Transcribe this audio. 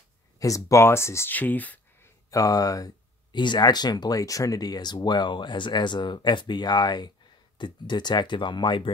His boss, his chief, he's actually in Blade Trinity as well as a FBI detective. I might bring